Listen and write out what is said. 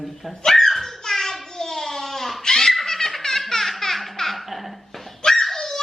Dikasih.